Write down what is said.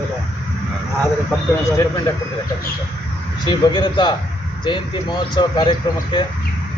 ಆದರೆ ಸ್ಟೇಟ್ಮೆಂಟ್ ಹಾಕ್ಕೊಡ್ತೀರಾ? ಶ್ರೀ ಭಗೀರಥ ಜಯಂತಿ ಮಹೋತ್ಸವ ಕಾರ್ಯಕ್ರಮಕ್ಕೆ.